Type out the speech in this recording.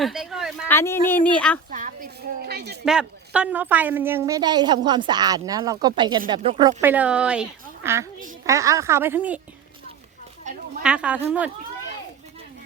เด็กหน่อยมา อันนี้นี่นี่เอา แบบต้นมะไฟมันยังไม่ได้ทำความสะอาดนะ เราก็ไปกันแบบรกๆไปเลยอ่ะเอาข่าวไปทางนี้ อ่ะข่าวทางนู้น